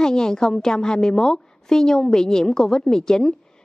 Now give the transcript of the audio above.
2021, Phi Nhung bị nhiễm Covid-19.